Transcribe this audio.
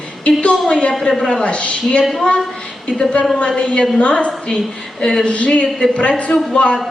І тому я прибрала ще два, і тепер у мене є настрій жити, працювати.